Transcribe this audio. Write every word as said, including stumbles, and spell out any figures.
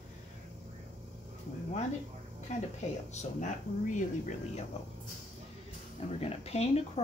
We want it kind of pale, so not really, really yellow. And we're gonna paint across.